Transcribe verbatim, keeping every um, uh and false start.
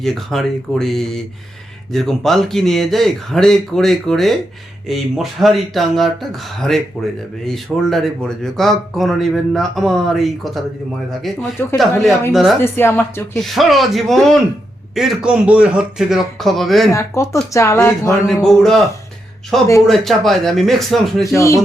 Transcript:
যে ঘাড়ে করে যেরকম পালকি নিয়ে যায়, ঘাড়ে করে করে এই মশারি টাঙ্গাটা ঘাড়ে পড়ে যাবে, এই শোল্ডারে পড়ে যাবে। কখনো নেবেন না। আমার এই কথাটা যদি মনে থাকে তোমার চোখের তাহলে পানি আমি আপনারা মুছতেছি আমার চোখে। সারা জীবন এরকম বউয়ের হাত থেকে রক্ষা পাবেন। আর কত চালাক এই ধরনের মানুষ। বউরা সব বউরা চাপায় দেয়। আমি ম্যাক্সিমাম শুনেছি আমার।